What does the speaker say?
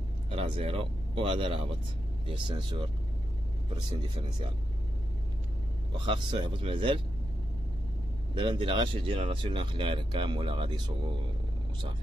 راه zéro، وهذا راه هبط ديال senseur pression différentielle، واخا خصو يهبط مازال. دابا ندير غير شي génération ولا نخليها غير هكا ولا غادي يسوقو وصافي.